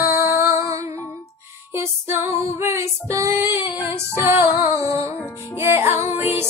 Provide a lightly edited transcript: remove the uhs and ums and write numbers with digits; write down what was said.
You're so very special. Yeah, I wish.